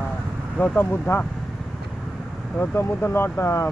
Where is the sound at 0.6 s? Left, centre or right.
Left.